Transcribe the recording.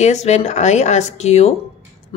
Yes, when I ask you.